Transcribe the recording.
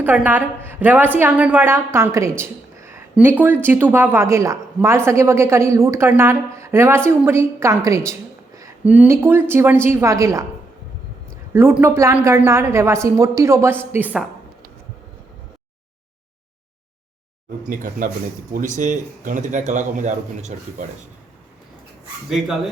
કરનાર રહેવાસી આંગણવાડા કાંકરેજ નિકુલ જીતુભા વાઘેલા. માલ સગે વગે કરી લૂંટ કરનાર રહેવાસી ઉમરી કાંકરેજ નિકુલ જીવણજી વાઘેલા. લૂંટનો પ્લાન ઘડનાર રહેવાસી મોટી રોબસ ડીસા. લૂંટની ઘટના બની હતી. પોલીસે ગણતરીના કલાકોમાં જ આરોપીને ઝડપી પાડે છે. ગઈકાલે.